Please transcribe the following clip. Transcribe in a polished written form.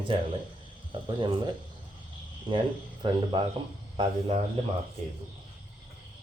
5ആണ്. അപ്പോൾ ഞാൻ ഫ്രണ്ട് ഭാഗം 14 മാർക്ക് ചെയ്തു.